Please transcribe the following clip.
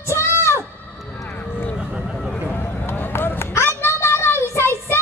છો. આજનો મારો વિષય છે.